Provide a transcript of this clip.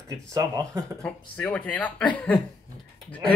Get the summer. Oh, seal the can up.